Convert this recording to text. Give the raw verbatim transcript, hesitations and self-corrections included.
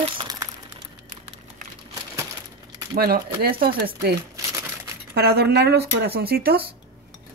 Bueno, de estos, este, para adornar los corazoncitos.